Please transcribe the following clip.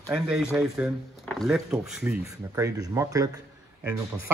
En deze heeft een laptop sleeve. Dan kan je dus makkelijk en op een